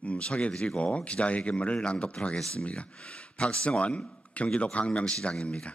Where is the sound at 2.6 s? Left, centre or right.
Left.